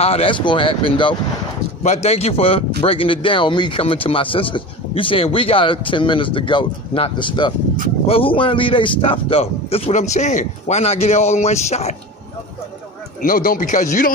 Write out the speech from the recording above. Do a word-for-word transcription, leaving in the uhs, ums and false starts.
How that's gonna happen though. But thank you for breaking it down, me coming to my senses. You saying we got ten minutes to go, not the stuff. Well, who wanna leave their stuff though? That's what I'm saying. Why not get it all in one shot? No, don't, because you don't.